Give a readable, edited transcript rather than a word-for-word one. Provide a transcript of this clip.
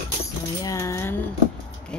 So, yan.